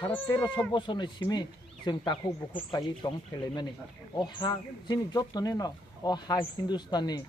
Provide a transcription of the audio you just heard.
1350 bosorni simi chwng takhuk bukhuk kaiwi tong phailaimani. O ha chini jottoni no, o ha Hindustani.